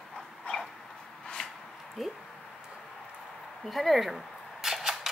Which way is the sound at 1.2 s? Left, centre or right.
Centre.